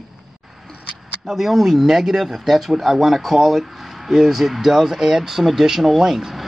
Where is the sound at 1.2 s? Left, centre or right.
Centre.